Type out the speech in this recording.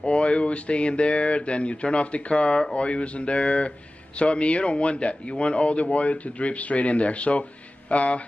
Oil staying there, then you turn off the car, oil is in there. So I mean, you don't want that. You want all the oil to drip straight in there. So